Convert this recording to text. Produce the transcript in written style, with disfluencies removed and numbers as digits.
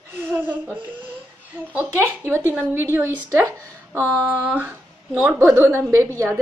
Okay okay, ಇವತ್ತಿನ ನನ್ನ video ಇಷ್ಟೇ. ನೋಡ್ಬೋದು ನನ್ನ ಬೇಬಿ ಯಾವುದೇ.